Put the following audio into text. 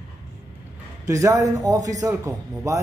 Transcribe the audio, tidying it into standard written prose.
Presiding officer को mobile.